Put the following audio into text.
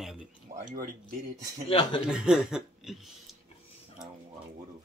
Have it. Why you already did it? Yeah. I would have.